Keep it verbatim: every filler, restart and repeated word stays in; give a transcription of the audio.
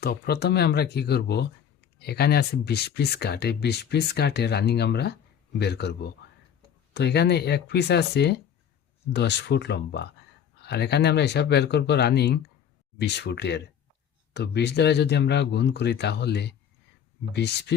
তো প্রথমে আমরা কি করব, এখানে আছে বিশ পিস কাঠ, এই বিশ পিস কাঠের রানিং আমরা বের করব। তো এখানে এক পিস আছে দশ ফুট লম্বা, আর এখানে আমরা হিসাব বের করব রানিং বিশ ফুটের। তো বিশ দ্বারা যদি আমরা গুণ করি তাহলে বিশ পিস।